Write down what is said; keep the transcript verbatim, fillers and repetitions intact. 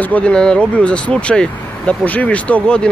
Godina na robiju za slučaj da poživiš sto godina.